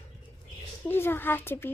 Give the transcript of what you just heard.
You don't have to be.